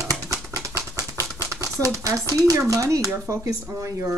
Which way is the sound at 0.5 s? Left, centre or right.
Right.